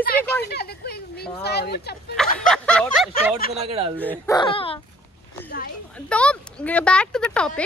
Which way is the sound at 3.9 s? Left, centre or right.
Centre.